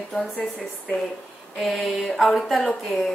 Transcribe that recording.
Entonces, ahorita lo que